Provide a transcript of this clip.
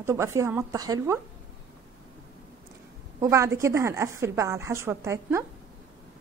هتبقى فيها مطة حلوة. وبعد كده هنقفل بقى على الحشوة بتاعتنا.